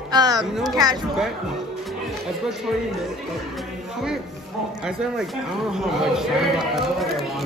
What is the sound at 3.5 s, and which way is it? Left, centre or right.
Music, centre.